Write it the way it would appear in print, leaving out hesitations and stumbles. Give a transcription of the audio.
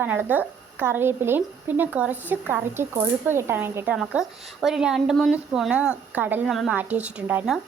ാനുള്ളത് കറിവേപ്പിലയും പിന്നെ കുറച്ച് കറിക്ക് കൊഴുപ്പ് കിട്ടാൻ വേണ്ടിയിട്ട് നമുക്ക് ഒരു 2-3 സ്പൂണ് കടല നമ്മൾ മാറ്റി വെച്ചിട്ടുണ്ടായിരുന്നു.